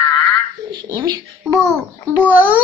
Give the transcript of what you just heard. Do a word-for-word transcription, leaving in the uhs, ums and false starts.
বউ বউ।